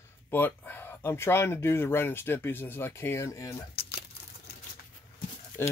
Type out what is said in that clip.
But I'm trying to do the Ren and Stimpies as I can in.